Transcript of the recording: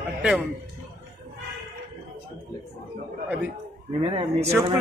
అట్టే ఉంది. అది. మీ మీద. చెప్పులు.